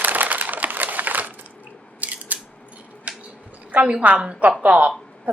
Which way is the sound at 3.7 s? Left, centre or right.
Right.